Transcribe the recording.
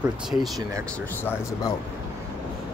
Interpretation exercise about.